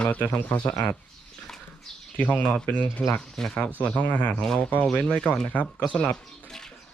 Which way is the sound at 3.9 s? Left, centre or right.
Left.